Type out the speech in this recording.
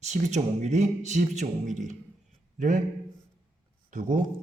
12.5mm, 12.5mm를 두고.